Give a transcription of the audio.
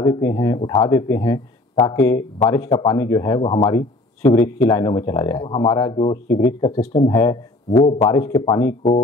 देते हैं, उठा देते हैं, ताकि बारिश का पानी जो है वो हमारी सीवरेज की लाइनों में चला जाए। हमारा जो सीवरेज का सिस्टम है वो बारिश के पानी को